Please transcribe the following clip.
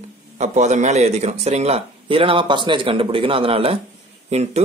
அப்போ அதை மேலே எழுதிக்கிறோம். சரிங்களா? இதில் நம்ம பர்சன்டேஜ் கண்டுபிடிக்கணும். அதனால இன்ட்டு.